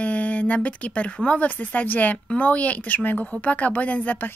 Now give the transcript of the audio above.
Nabytki perfumowe, w zasadzie moje i też mojego chłopaka, bo jeden zapach